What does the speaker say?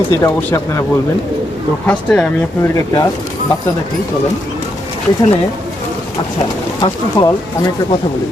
সেটা অবশ্যই আপনারা বলবেন। তো ফার্স্টে আমি আপনাদেরকে একটা বাচ্চা দেখাই, চলেন এখানে। আচ্ছা, first of all আমি একটা কথা বলি।